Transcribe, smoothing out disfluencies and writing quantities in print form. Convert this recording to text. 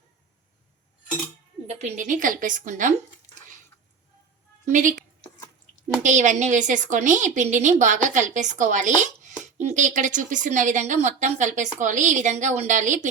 ఇంకా పిండిని కలిపేసుకుందాం. మీరు ఇంకా ఇవన్నీ వేసేసుకొని ఈ పిండిని బాగా కలిపేసుకోవాలి. ఇంకా ఇక్కడ చూపిస్తున్న విధంగా మొత్తం కలిపేసుకోవాలి. ఈ విధంగా ఉండాలి.